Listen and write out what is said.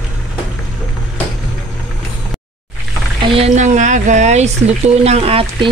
Ayan na nga guys, luto ng ating